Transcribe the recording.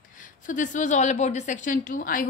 So this was all about the section 2. I